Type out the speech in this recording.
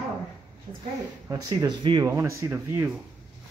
That's great. Let's see this view. I want to see the view.